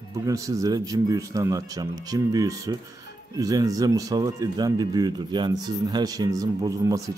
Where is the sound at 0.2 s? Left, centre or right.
Centre.